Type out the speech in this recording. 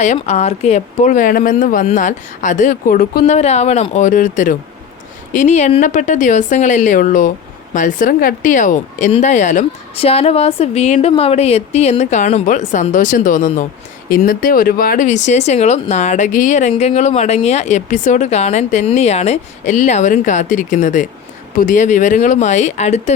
ആർക്ക് എപ്പോൾ വേണമെന്ന് വന്നാൽ അത് കൊടുക്കുന്നവരാവണം ഓരോരുത്തരും. ഇനി എണ്ണപ്പെട്ട ദിവസങ്ങളല്ലേ ഉള്ളൂ. മത്സരം കട്ടിയാവും. എന്തായാലും ഷാനവാസ് വീണ്ടും അവിടെ എത്തി എന്ന് കാണുമ്പോൾ സന്തോഷം തോന്നുന്നു. ഇന്നത്തെ ഒരുപാട് വിശേഷങ്ങളും നാടകീയ രംഗങ്ങളും അടങ്ങിയ എപ്പിസോഡ് കാണാൻ തന്നെയാണ് എല്ലാവരും കാത്തിരിക്കുന്നത്. പുതിയ വിവരങ്ങളുമായി അടുത്ത.